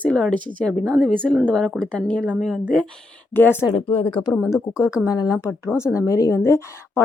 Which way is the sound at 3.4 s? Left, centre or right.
Left.